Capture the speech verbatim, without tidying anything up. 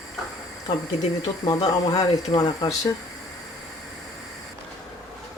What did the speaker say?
Tabii ki dibi tutmadı ama her ihtimale karşı.